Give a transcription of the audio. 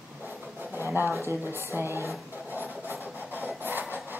And I'll do the same.